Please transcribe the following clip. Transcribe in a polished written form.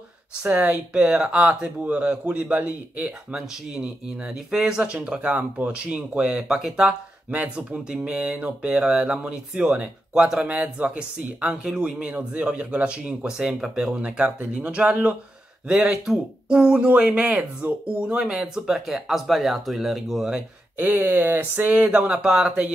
6 per Hateboer, Koulibaly e Mancini in difesa, centrocampo 5 Paquetà, mezzo punto in meno per l'ammonizione, 4,5 a Kessie, anche lui meno 0,5 sempre per un cartellino giallo, Veretout 1,5, 1,5 perché ha sbagliato il rigore. E se da una parte